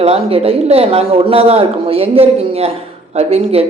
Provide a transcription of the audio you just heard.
கேட்டால், இல்லை நாங்கள் ஒன்றா தான் இருக்கோம், எங்கே இருக்கீங்க அப்படின்னு.